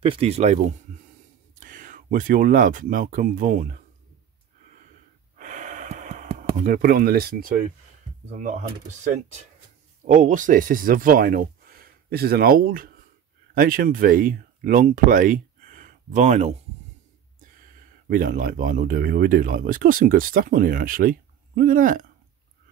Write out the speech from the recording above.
50s label. With Your Love, Malcolm Vaughan. I'm going to put it on the listen to because I'm not 100%. Oh, what's this? This is a vinyl. This is an old HMV long play vinyl. We don't like vinyl, do we? Well, we do like it. It's got some good stuff on here, actually. Look at that.